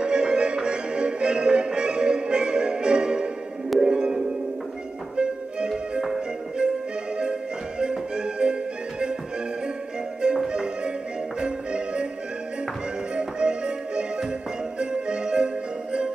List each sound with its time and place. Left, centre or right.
0.0 s music: right
5.7 s music: centre
7.8 s music: right
10.2 s music: centre
13.1 s music: right